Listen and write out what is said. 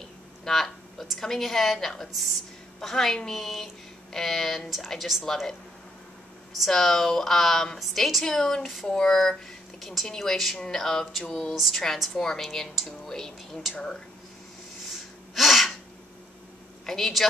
Not what's coming ahead, not what's behind me, and I just love it. So stay tuned for the continuation of Julz transforming into a painter. I need just